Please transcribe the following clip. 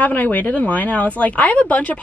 And I waited in line and I was like, I have a bunch of